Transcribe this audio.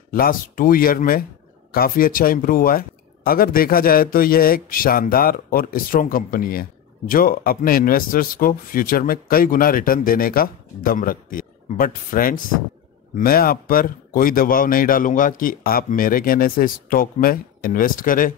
Last 2 year में काफ़ी अच्छा इंप्रूव हुआ है। अगर देखा जाए तो यह एक शानदार और स्ट्रॉन्ग कंपनी है जो अपने इन्वेस्टर्स को फ्यूचर में कई गुना रिटर्न देने का दम रखती है। बट फ्रेंड्स, मैं आप पर कोई दबाव नहीं डालूंगा कि आप मेरे कहने से स्टॉक में इन्वेस्ट करें।